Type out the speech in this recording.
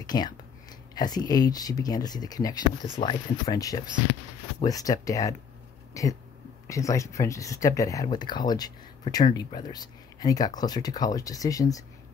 The camp. As he aged, he began to see the connection with his life and friendships with stepdad, his life and friendships his stepdad had with the college fraternity brothers, and he got closer to college decisions.